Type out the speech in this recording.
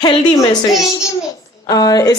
Healthy message. Healthy message.